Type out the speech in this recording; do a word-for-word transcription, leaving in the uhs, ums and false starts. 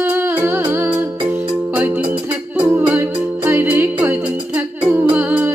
কয়দিন থাকবো আর, হায়রে কয়দিন থাকবো আর।